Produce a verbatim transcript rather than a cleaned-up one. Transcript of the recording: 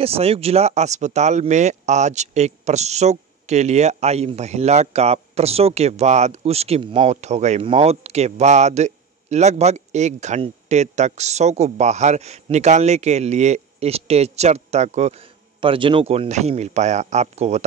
संयुक्त जिला अस्पताल में आज एक प्रसव के लिए आई महिला का प्रसव के बाद उसकी मौत हो गई। मौत के बाद लगभग एक घंटे तक शव को बाहर निकालने के लिए स्ट्रेचर तक परिजनों को नहीं मिल पाया। आपको बता।